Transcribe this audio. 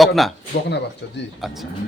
বকনা? বকনা বাচ্চা, জি। আচ্ছা।